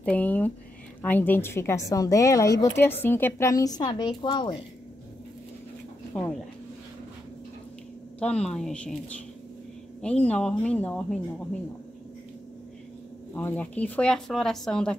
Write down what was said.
Tenho a identificação dela e botei assim, que é pra mim saber qual é. Olha. Tamanho, gente. É enorme, enorme, enorme, enorme. Olha, aqui foi a floração da